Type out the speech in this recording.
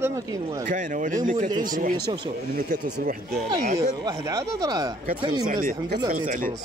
ما كاين والو. كاينه، ولكن ملي كتوصل واحد، شوف شوف، ملي كتوصل واحد العدد، واحد عدد راه كتخلص عليه، كتخلص عليه.